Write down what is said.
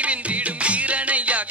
வென்றிடும் வீரனையா.